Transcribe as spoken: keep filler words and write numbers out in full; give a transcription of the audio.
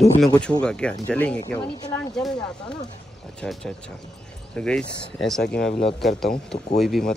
धूप में कुछ होगा क्या, जलेंगे क्या वो? मनी प्लांट जल जाता ना। अच्छा अच्छा अच्छा। तो गाइस ऐसा कि मैं व्लॉग करता हूँ तो कोई भी मत।